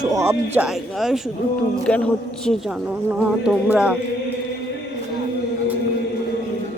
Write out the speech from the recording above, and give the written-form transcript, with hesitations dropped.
সব জায়গায় শুধু তুজ্ঞান হচ্ছে, জানো না তোমরা।